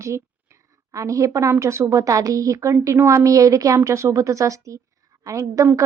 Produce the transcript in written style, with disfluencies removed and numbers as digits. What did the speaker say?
आणि हे पण आमच्यासोबत आली. ही कंटिन्यू आम्ही यायले की आमच्यासोबतच असती आणि एकदम.